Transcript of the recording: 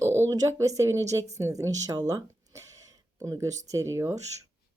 O olacak ve sevineceksiniz inşallah. Bunu gösteriyor.